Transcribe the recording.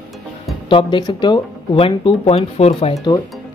तो आप देख सकते हो 12.45। तो।